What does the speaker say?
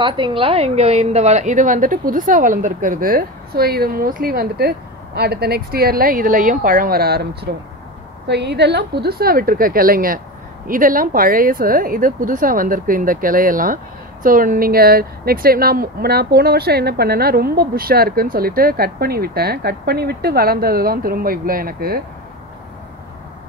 பார்த்தீங்களா, இங்கே இது வந்துட்டு புதுசாக வளர்ந்துருக்கிறது. ஸோ இது மோஸ்ட்லி வந்துட்டு அடுத்த நெக்ஸ்ட் இயரில் இதுலேயும் பழம் வர ஆரம்பிச்சிடும். ஸோ இதெல்லாம் புதுசாக விட்டுருக்க கிளைங்க, இதெல்லாம் பழையசு, இது புதுசாக வந்திருக்கு இந்த கிளையெல்லாம். ஸோ நீங்கள் நெக்ஸ்ட் டைம், நான் போன வருஷம் என்ன பண்ணேன்னா, ரொம்ப புஷ்ஷாக இருக்குன்னு சொல்லிட்டு கட் பண்ணி விட்டேன். கட் பண்ணி விட்டு வளர்ந்தது தான் திரும்ப இவ்வளோ எனக்கு.